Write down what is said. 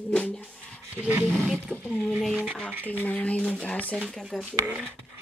Muna. Ililigpit ko po muna yung aking mga hinugasan kagabi.